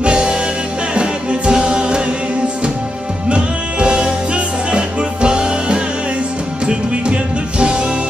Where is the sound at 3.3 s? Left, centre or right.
Right.